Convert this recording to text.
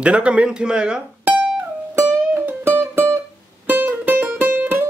Then आपका main theme आएगा।